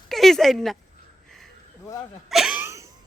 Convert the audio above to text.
કઈ સાઈડના?